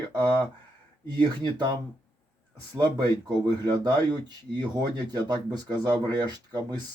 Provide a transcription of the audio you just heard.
А їхні там слабенько виглядають і гонять, я так би сказав, рештками.